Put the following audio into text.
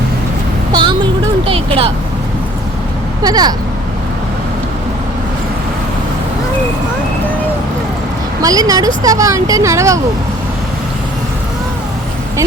పాములు కూడా ఉంటాయి ఇక్కడ కదా. మళ్ళీ నడుస్తావా అంటే నడవవు.